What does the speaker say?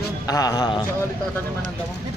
Sa alitatan naman ang damo.